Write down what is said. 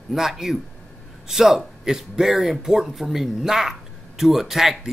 Not you. So, it's very important for me not to attack the